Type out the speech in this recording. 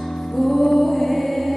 Forever.